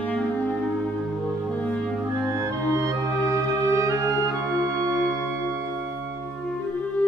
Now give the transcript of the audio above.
(no speech)